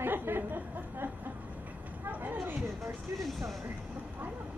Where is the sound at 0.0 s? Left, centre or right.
Right.